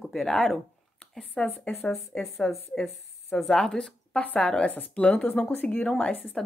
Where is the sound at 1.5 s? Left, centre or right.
Left.